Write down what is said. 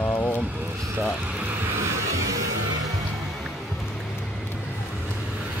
Ombosa.